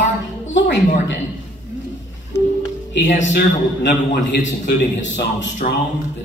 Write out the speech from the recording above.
Lorrie Morgan. He has several number one hits, including his song Strong, that